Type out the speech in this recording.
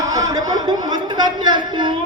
कपडे पण खूप मस्त घातले आहेस तू.